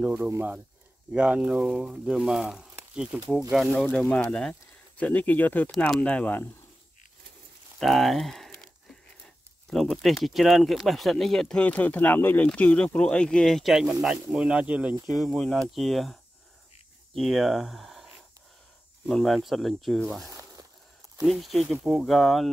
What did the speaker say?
Ganoderma Ganoderma ជាចម្ពោះ Ganoderma ដែរ។ ផ្សិតនេះគេយកធ្វើថ្នាំដែរបាទ តែក្នុងប្រទេសជាច្រើនគេបេះផ្សិតនេះយកធ្វើថ្នាំដូចលញ្ជឺទៅ ព្រោះអីគេចែកមិនដាច់ មួយណាជាលញ្ជឺ មួយណាជាមិនមែនផ្សិតលញ្ជឺបាទ។ នេះជាចម្ពោះ។